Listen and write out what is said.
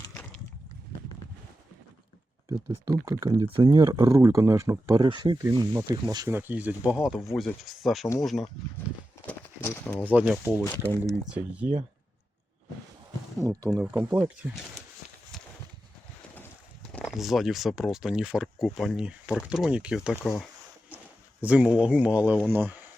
П'ятиступка, кондиціонер, руль, конечно, перешитий. Ну, на тих машинах їздять багато, возять все, що можна. Ось, задня полочка, дивіться, є. Ну, то не в комплекті. Ззаді все просто, ні фаркопа, ні парктроніків. Така зимова гума, але вона.